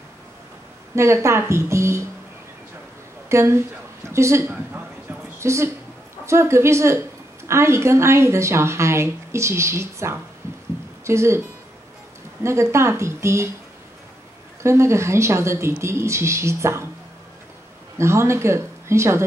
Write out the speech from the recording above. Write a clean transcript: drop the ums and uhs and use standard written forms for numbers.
那个大弟弟跟就是坐在隔壁是阿姨跟阿姨的小孩一起洗澡，就是那个大弟弟跟那个很小的弟弟一起洗澡，然后那个很小的。